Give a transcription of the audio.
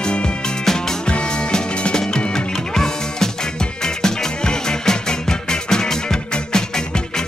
(no speech)